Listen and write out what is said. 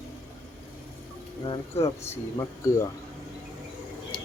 งานเคลือบสีมะเกลือ